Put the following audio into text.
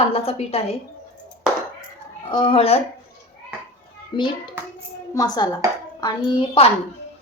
तांदळाचा पीठ आहे, हळद, मीठ, मसाला आणि पाणी.